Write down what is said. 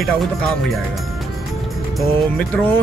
आओगे तो काम हो जाएगा। तो मित्रों।